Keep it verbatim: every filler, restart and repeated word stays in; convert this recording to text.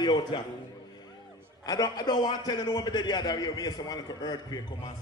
Out here. I don't, I don't want to tell you what me did the other year. Me hear some little earthquake come and